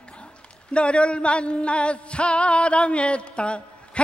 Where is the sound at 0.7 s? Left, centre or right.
Left.